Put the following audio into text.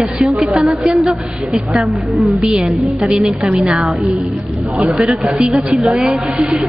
Que están haciendo está bien encaminado y espero que siga Chiloé.